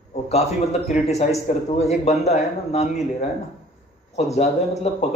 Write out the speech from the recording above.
और काफ़ी मतलब क्रिटिसाइज़ करते हुए एक बंदा है ना, नाम नहीं ले रहा है ना, बहुत ज़्यादा मतलब।